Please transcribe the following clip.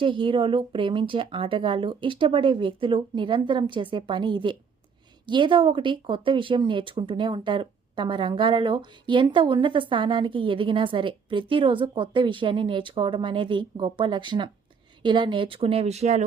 హీరోలు, ప్రేమించే ఆటగాళ్ళు, ఇష్టపడే వ్యక్తులు నిరంతరం చేసే పని ఇదే. ఏదో ఒకటి కొత్త విషయం నేర్చుకుంటూనే ఉంటారు. తమ రంగాలలో ఎంత ఉన్నత స్థానానికి ఎదిగినా సరే ప్రతిరోజు కొత్త విషయాన్ని నేర్చుకోవడం అనేది గొప్ప లక్షణం. ఇలా నేర్చుకునే విషయాలు.